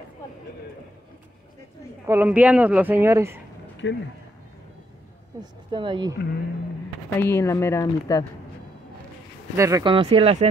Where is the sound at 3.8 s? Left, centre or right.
Left.